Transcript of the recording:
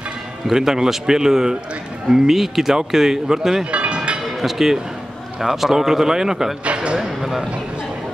Grindavík náttúrulega spiluðu mikilli ákefð í vörninni, kannski sló okkur út úr laginu eitthvað. Vel gert hjá þeim, ég meina.